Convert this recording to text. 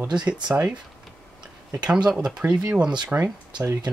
We'll just hit save. It comes up with a preview on the screen, so you can